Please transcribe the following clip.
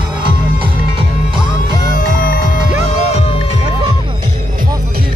La forme.